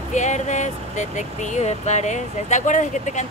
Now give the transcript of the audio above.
Pierdes, detective pareces. ¿Te acuerdas que te canté?